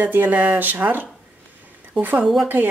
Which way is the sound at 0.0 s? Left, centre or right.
Right.